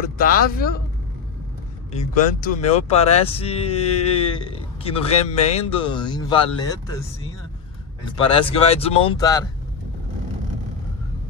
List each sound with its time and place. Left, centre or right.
0.2 s speech: left
1.9 s speech: centre
8.2 s speech: centre